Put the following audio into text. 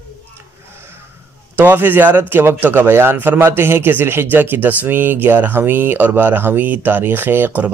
तवाफ़ ज़ियारत के वक्त का बयान फरमाते हैं कि ज़िलहिज्जा की 10वीं, 11वीं और 12वीं तारीख़ें।